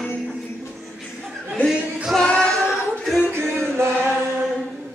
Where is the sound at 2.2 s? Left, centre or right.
Centre.